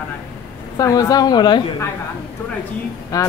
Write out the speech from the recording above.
Sao không ngồi đấy? Hai bạn, chỗ này chi? À.